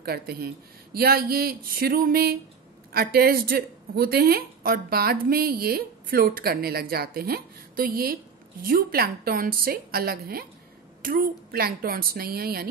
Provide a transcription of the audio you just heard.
करते हैं, या ये शुरू में अटैच्ड होते हैं और बाद में ये फ्लोट करने लग जाते हैं। तो ये you planktons से अलग हैं, ट्रू प्लैंकटॉन्स नहीं है, यानी।